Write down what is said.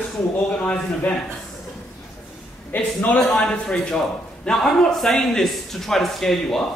School organising events. It's not a 9 to 3 job. Now, I'm not saying this to try to scare you off.